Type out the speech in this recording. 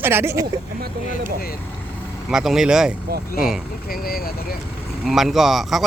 ขนาดนี้ เอามาตรงนั้นเลยบอก มาตรงนี้เลย มันแข็งแรงอ่ะตรงเนี้ย มันก็เขาก็